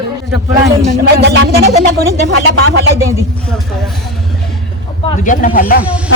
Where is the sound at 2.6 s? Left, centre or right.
Right.